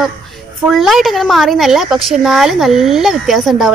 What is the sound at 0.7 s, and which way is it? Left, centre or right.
Speech, centre.